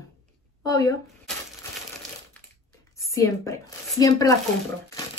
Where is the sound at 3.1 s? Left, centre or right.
Centre.